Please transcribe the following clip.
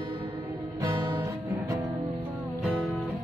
(no speech)